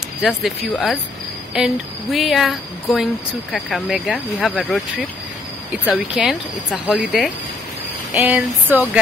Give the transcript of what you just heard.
Just a few hours, and we are going to Kakamega. We have a road trip. It's a weekend, it's a holiday. And so